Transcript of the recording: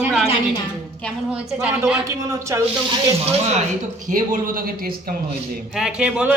তোমরা আগে জানি না দেখেছো। কেমন হয়েছে, জানি না। মামা, তোমার কি মনে হচ্ছে আলুর দম কি টেস্ট হয়েছে? মামা, এই তো খেয়ে বলবো তোকে টেস্ট কেমন হয়েছে। হ্যাঁ, খেয়ে বলো।